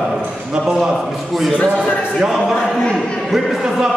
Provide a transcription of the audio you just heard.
На баланс міської ради. Я вам гарантую, ви післязавтра.